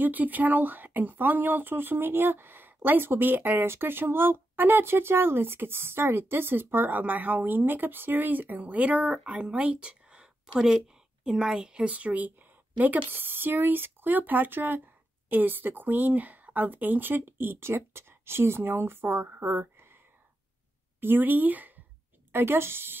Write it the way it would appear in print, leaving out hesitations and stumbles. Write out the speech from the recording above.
YouTube channel and follow me on social media. Links will be in the description below. Enough chit chat, let's get started. This is part of my Halloween makeup series, and later I might put it in my history makeup series. Cleopatra is the queen of ancient Egypt. She's known for her beauty. I guess.